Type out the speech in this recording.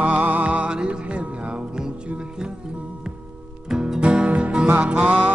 Heart is heavy, I want you to help me. My heart.